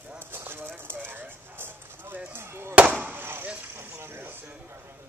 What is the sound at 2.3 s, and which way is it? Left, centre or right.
Chop, right.